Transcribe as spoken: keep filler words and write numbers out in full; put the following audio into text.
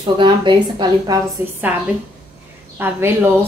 Fogão é uma benção pra limpar, vocês sabem. Lavei louça.